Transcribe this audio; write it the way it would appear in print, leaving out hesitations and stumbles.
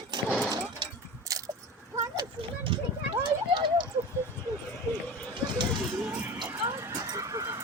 Kanka şunları çeker. Hayır hayır, çok.